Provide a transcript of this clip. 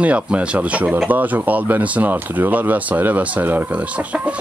Yapmaya çalışıyorlar. Daha çok albenisini artırıyorlar vesaire vesaire arkadaşlar.